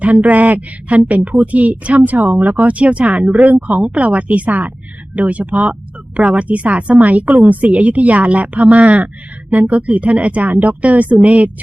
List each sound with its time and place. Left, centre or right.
0.0 s a woman's voice: right